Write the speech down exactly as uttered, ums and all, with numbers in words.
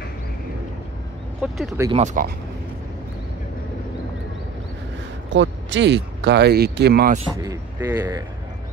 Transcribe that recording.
こっちちょっと行きますか。こっち一回行きまして。